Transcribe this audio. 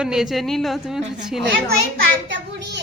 নেচে নিল, তুমি তো ছিলে না।